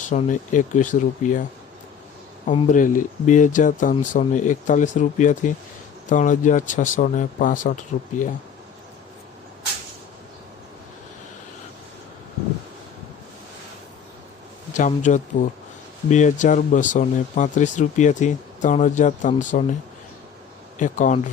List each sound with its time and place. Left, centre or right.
0.1 s speech: left
2.5 s speech: left
14.7 s speech: left
20.7 s speech: left